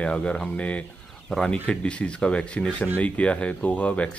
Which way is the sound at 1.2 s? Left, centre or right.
Centre.